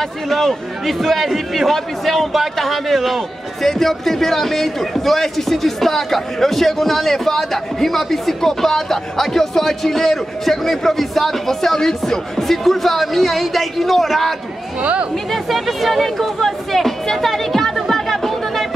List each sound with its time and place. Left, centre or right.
0.3 s a man's voice: centre
14.8 s speech: right
15.3 s music: centre